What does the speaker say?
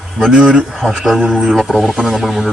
വലിയൊരു ഹാഷ്ടാഗോടുകൂടിയുള്ള പ്രവർത്തനം നമ്മൾ മുന്നോട്ട്.